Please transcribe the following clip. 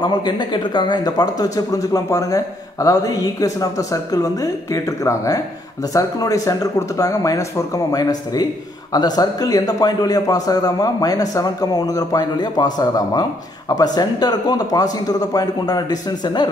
நம்மளுக்கு என்ன கேட்டிருக்காங்க? இந்த படத்தை வச்சே புரிஞ்சுக்கலாம் பாருங்க. அதாவது equation of the circle வந்து கேட்டிருக்கிறாங்க. அந்த சர்க்கிளுடைய சென்டர் கொடுத்துட்டாங்க -4, -3. அந்த சர்க்கிள் எந்த பாயிண்ட் வழியாக பாஸ் ஆகுதாமா? -7, 1ங்கிற பாயிண்ட் வழியாக பாஸ் ஆகுதாமா. அப்போ சென்டருக்கும் அந்த passing through the பாயிண்ட்டுக்கு உண்டான டிஸ்டன்ஸ் என்ன?